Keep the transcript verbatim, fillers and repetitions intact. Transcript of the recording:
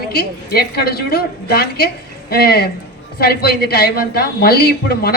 ఎక్కడ చూడు దానికే ఏ, సరిపోయింది టైం అంతా. మళ్ళీ ఇప్పుడు మన.